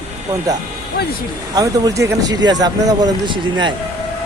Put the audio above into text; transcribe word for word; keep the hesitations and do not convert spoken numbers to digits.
কোনটা? ওই যে সিঁড়ি। আমি তো বলছি এখানে সিঁড়ি আছে, আপনারা বলেন যে সিঁড়ি নাই।